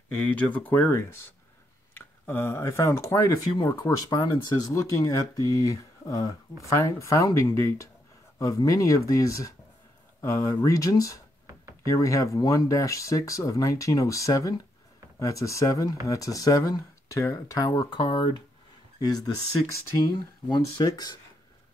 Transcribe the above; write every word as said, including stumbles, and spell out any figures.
Age of Aquarius. Uh, I found quite a few more correspondences looking at the uh, founding date of many of these uh, regions. Here we have one dash six of nineteen oh seven. That's a seven. That's a seven. Tower card is the sixteen, one six.